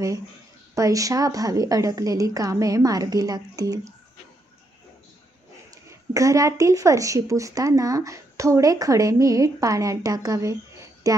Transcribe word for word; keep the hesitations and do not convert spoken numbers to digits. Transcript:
पैशाअभावी अडकलेली कामे मार्गी लागतील. घरातील फरशी पुसताना थोडे खडे मीठ पाण्यात टाकावे. त्या.